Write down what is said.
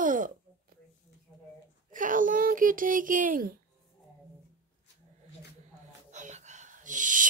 up. How long you taking? Oh my gosh.